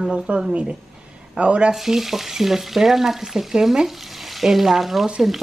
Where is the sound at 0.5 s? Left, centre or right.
Right.